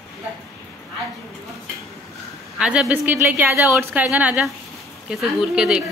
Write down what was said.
आजा बिस्किट लेके आजा, ओट्स खाएगा ना, आजा। कैसे घूर के देख।